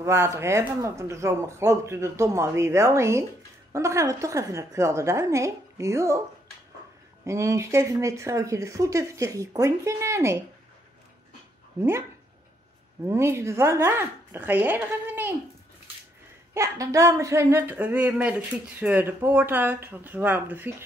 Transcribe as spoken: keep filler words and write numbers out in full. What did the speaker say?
Water hebben, maar van de zomer gelooft ze er toch maar weer wel in. Want dan gaan we toch even naar Kwelderduin, hè? Jo. En dan is het even met vrouwtje de voet even tegen je kontje aan, hè? Ja. Dan is het voilà. Dan ga jij er even in. Ja, de dames zijn net weer met de fiets de poort uit, want ze waren op de fiets.